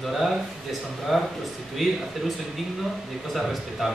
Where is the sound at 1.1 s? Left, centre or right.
Centre.